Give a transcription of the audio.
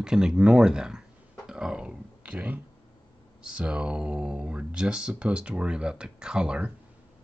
Can ignore them. Okay, so we're just supposed to worry about the color.